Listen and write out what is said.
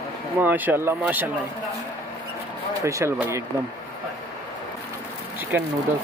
माशाल्लाह माशाल्लाह, स्पेशल भाई एकदम चिकन नूडल्स।